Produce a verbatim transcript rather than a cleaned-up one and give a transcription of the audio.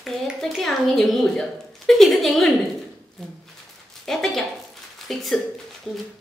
ഏത്തക്ക ആണെങ്കിൽ ഞെങ്ങൂല, ഇത് ഞെങ്ങുണ്ട്. ഏത്തക്ക ഫിക്സ്.